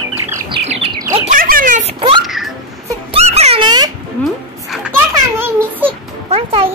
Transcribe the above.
ये क्या खाना है इसको? क्या खाना है? क्या खाना है? मिर्ची कौन चाहिए?